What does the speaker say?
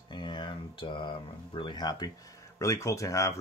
And I'm really happy. Really cool to have.